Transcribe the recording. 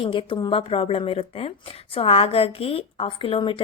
ಹಿಂಗೆ ತುಂಬ ಪ್ರಾಬ್ಲಮ್ ಇರುತ್ತೆ. ಸೊ ಹಾಗಾಗಿ ಹಾಫ್ ಕಿಲೋಮೀಟರ್.